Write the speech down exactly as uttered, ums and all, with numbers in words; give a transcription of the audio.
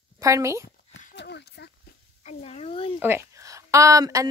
Pardon me? I want another one. Okay. Um, and